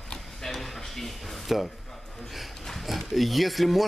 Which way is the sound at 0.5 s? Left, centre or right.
Centre.